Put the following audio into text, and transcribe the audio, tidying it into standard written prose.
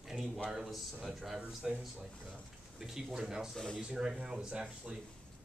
Any wireless drivers things, like the keyboard and mouse that I'm using right now is actually